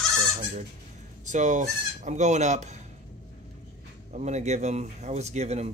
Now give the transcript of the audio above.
For 100. So I'm going up. I'm gonna give them, I was giving them